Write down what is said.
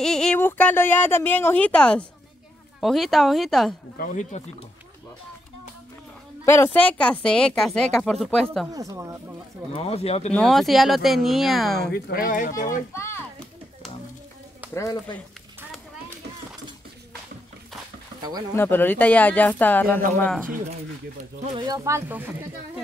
Y buscando ya también hojitas. Hojitas, hojitas. Busca hojitas, chicos. Pero secas, secas, secas, por supuesto. No, si ya lo tenía. No, si ya lo tenía. Prueba este hoy. Pruébalo, pues. Está bueno. No, pero ahorita ya está agarrando más. Solo yo falto.